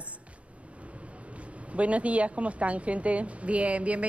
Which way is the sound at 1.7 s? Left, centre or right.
Right.